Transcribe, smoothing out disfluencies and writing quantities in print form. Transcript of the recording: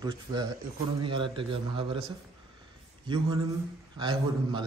በኢኮኖሚ ያላደገ ማህበረሰብ ይሁንም አይሆንም ማለት።